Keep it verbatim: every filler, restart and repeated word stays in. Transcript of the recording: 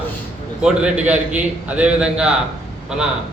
కోటిరెడ్డి గారికి, అదేవిధంగా మన.